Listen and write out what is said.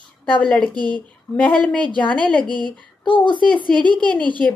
तब लड़की महल में जाने लगी तो उसे सीढ़ी के नीचे।